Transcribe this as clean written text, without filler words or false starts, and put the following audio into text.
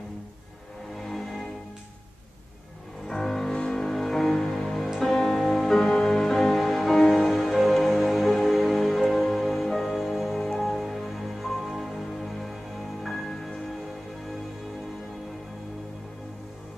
(no speech)